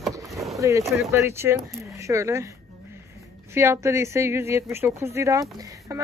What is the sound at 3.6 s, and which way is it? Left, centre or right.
Speech, centre.